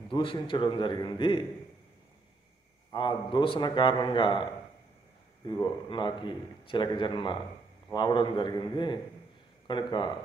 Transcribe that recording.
దూషించడం జరిగింది. ఆ దూషణ కారణంగా ఇదిగో నాకు ఈ చిలక జన్మ రావడం జరిగింది. కనుక.